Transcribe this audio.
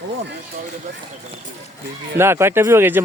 না, কয়েকটা বিভাগ, এই যে।